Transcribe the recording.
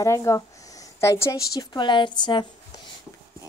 Tej części w polerce.